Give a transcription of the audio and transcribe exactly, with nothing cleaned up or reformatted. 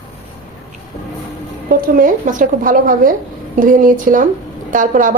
প্রথমে মাছটা খুব ভালোভাবে ধুয়ে নিয়েছিলাম, তারপর আবার।